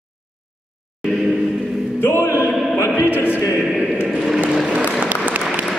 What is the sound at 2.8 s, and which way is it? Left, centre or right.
Opera, left.